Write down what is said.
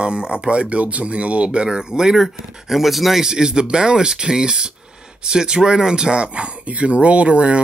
I'll probably build something a little better later. And what's nice is the ballast case sits right on top. You can roll it around.